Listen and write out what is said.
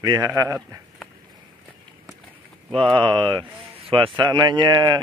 Lihat. Wow, suasananya.